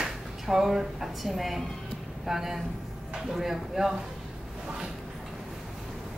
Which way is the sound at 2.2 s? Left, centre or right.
Centre.